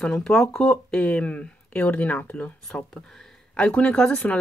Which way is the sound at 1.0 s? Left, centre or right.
Left.